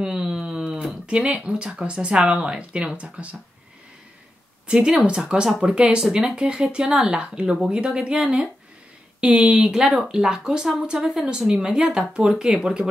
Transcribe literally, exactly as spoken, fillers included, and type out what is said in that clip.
Tiene muchas cosas, o sea, vamos a ver, tiene muchas cosas. Sí, tiene muchas cosas, porque eso, tienes que gestionar las, lo poquito que tienes y claro, las cosas muchas veces no son inmediatas. ¿Por qué? Porque, por